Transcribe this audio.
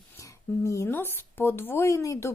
Мінус подвоєний.